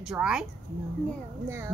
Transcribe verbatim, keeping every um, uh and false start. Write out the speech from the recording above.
Dry? No. No. No.